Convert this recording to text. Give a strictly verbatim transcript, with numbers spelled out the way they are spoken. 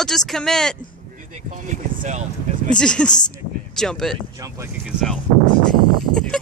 Just commit. Dude, they call me Gazelle. That's my Just nickname. jump it. I jump like a gazelle.